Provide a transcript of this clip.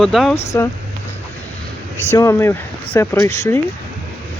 Подався. Все, ми все пройшли.